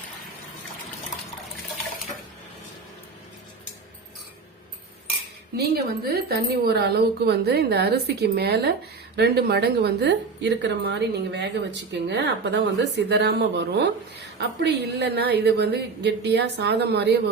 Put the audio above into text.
நீங்க வந்து தண்ணி ஒரு அளவுக்கு வந்து இந்த அரிசிக்கு மேல 2 மடங்கு வந்து இருக்கிற மாதிரி நீங்க வேக வச்சுக்கோங்க. அப்பதான் வந்து சிதறாம வரும். அப்படி இல்லைன்னா இது வந்து கெட்டியா சாதம் மாதிரியே.